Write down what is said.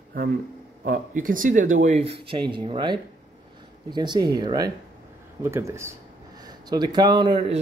You can see the wave changing, right? You can see here, right? Look at this. So the counter is